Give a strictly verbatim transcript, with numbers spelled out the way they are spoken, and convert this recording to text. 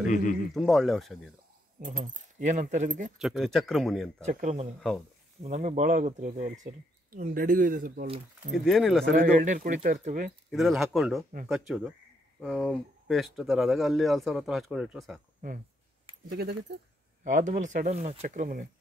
ತುಂಬಾ ಒಳ್ಳೆ ಔಷಧಿ ಇದು. ಹ್ಮ್. ಏನಂತಾರೆ ಇದಕ್ಕೆ? ಇದು ಚಕ್ರಮುನಿ ಅಂತ. ಚಕ್ರಮುನಿ. ಹೌದು. ನಮಗೆ ಭಾಳ ಆಗುತ್ತೆ ಅದು ಅಲ್ಸರ್. ನಮ್ಮ ಡ್ಯಾಡಿಗೂ ಇದೆ ಸರ್ ಪ್ರಾಬ್ಲಮ್. ಇದೇನಿಲ್ಲ ಸರ್, ಇದು ಎಳ್ನೀರು ಕುಡಿತಾ ಇರ್ತೀವಿ, ಇದರಲ್ಲಿ ಹಾಕೊಂಡು ಕಚ್ಚೋದು, ಪೇಸ್ಟ್ ಥರ ಆದಾಗ ಅಲ್ಲಿ ಅಲ್ಸರ್ ಹತ್ರ ಹಚ್ಕೊಂಡಿಟ್ರೆ ಸಾಕು. ಹ್ಮ್. ಆದ್ಮೇಲೆ ಸಡನ್ ಚಕ್ರಮುನಿ.